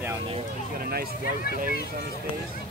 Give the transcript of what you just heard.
Down there. He's got a nice white blaze on his face.